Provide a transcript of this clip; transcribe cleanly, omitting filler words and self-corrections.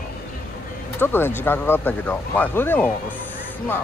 ちょっとね時間かかったけど、まあそれでもまあ。